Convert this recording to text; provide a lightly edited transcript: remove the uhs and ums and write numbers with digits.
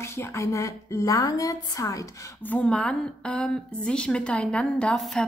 Hier eine lange Zeit, wo man sich miteinander